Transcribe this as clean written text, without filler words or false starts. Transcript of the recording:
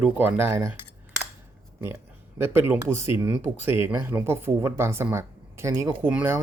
ดูก่อนได้นะ เนี่ยได้เป็นหลวงปู่ศิลป์ปลุกเสกนะหลวงพ่อฟูวัดบางสมัคร แค่นี้ก็คุ้มแล้ว